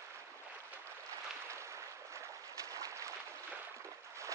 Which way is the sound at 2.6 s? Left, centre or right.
Right.